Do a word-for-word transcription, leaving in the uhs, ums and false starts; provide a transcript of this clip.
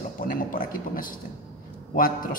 Lo ponemos por aquí, pues mi asistente. cuatro.